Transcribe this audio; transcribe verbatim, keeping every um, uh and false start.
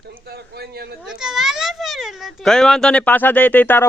હું તો વાલા ફેરે નથી. કઈ વાંધો નહીં, પાછા જઈએ તો તારો.